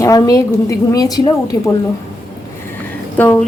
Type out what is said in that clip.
আমার মেয়ে ঘুমিয়েছিল, উঠে পড়লো। তো।